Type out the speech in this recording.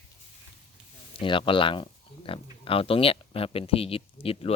นี่เราก็ล้างครับเอาตรงเนี้ยนะครับเป็นที่ยึดลวด